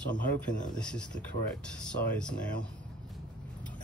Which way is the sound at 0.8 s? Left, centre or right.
Centre.